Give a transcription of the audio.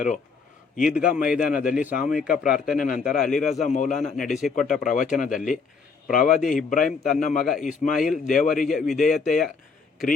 ಈದ್ಗಾ ಮೈದಾನದಲ್ಲಿ ಸಾಮೂಹಿಕ ಪ್ರಾರ್ಥನೆ ನಂತರ ಅಲಿರಜಾ ಮೌಲಾನಾ ನಡೆಸಿಕೊಟ್ಟ ಪ್ರವಚನದಲ್ಲಿ ಪ್ರವಾದಿ ಇಬ್ರಾಹಿಂ ತನ್ನ ಮಗ ಇಸ್ಮಾಯಿಲ್ ದೇವರಿಗೆ ವಿಧೇಯತೆಯ.